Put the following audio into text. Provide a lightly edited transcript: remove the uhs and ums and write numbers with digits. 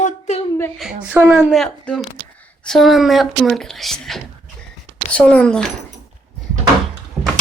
Yaptım be. Son anda yaptım. Son anda yaptım arkadaşlar. Son anda.